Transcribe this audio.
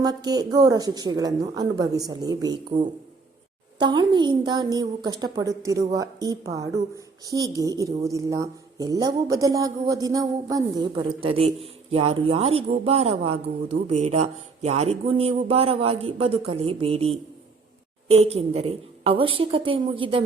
ಜನ್ಮಕ್ಕೆ ಘೋರ ಶಿಕ್ಷೆಗಳನ್ನು ಅನುಭವಿಸಲೇಬೇಕು. ತಾಳ್ಮೆಯಿಂದ ನೀವು ಕಷ್ಟಪಡುತ್ತಿರುವ ಈ ಪಾಡು ಹೀಗೆ ಇರುವುದಿಲ್ಲ. ಎಲ್ಲವೂ ಬದಲಾಗುವ ದಿನವೂ ಬಂದೇ ಬರುತ್ತದೆ. ಯಾರು ಯಾರಿಗೂ ಭಾರವಾಗುವುದು ಬೇಡ. ಯಾರಿಗೂ ನೀವು ಭಾರವಾಗಿ ಬದುಕಲೇಬೇಡಿ. ಏಕೆಂದರೆ ಅವಶ್ಯಕತೆ ಮುಗಿದ.